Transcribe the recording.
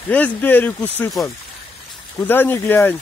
Весь берег усыпан. Куда ни глянь.